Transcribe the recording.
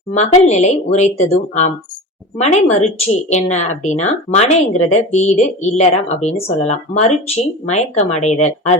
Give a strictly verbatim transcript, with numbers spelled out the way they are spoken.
மகள் நிலை உரைத்ததும் ஆம். மனை மருட்சி என்ன அப்படின்னா, மனைங்கிறத வீடு, இல்லறம் அப்படின்னு சொல்லலாம். மருட்சி மயக்கம் அடைதல்.